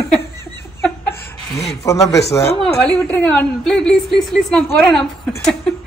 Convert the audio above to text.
நீ இப்போ தான் பேசுவ. ஆமா, வழி விட்டுருங்க, please please please please, நான் போறேன் நான் போறேன்.